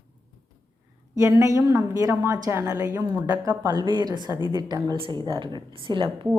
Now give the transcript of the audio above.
என்னையும் நம் வீரமா சேனலையும் முடக்க பல்வேறு சதித்திட்டங்கள் செய்தார்கள். சில பூ.